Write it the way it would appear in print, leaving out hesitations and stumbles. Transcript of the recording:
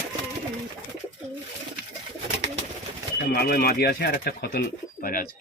একটা মালয় মাদি আছে আর একটা খতন পায়রা আছে।